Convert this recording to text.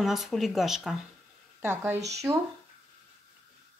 У нас хулигашка. Так, а еще.